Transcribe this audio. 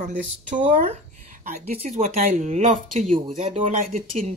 From the store. This is what I love to use. I don't like the tin.